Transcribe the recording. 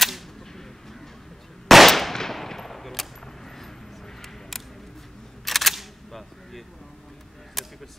करो बस ये।